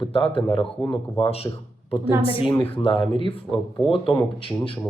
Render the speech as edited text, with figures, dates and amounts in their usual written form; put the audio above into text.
Питати на рахунок ваших потенційних намірів по тому чи іншому.